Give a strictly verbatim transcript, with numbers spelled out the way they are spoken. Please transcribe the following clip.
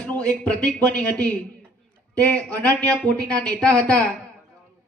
નું એક પ્રતીક બની હતી. તે અનન્ય કોટીના નેતા હતા.